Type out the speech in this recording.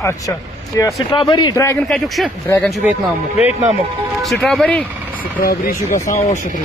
अच्छा, ये strawberry dragon कतुक? Dragon वैतनामुक। वैतनामुक। Strawberry? Strawberry गसान 800।